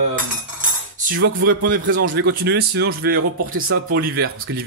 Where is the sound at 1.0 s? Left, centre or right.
Right.